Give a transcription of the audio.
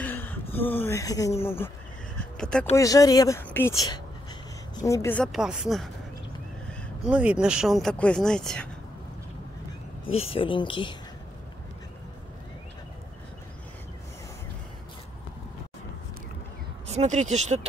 Ой, я не могу. По такой жаре пить небезопасно. Ну, видно, что он такой, знаете, веселенький. Смотрите, что